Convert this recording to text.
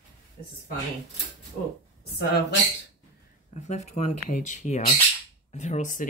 This is funny. Oh, so I've left one cage here. They're all sitting.